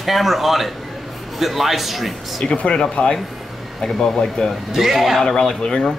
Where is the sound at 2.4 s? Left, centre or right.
Left.